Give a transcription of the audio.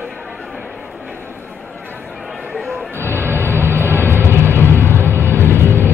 (no speech)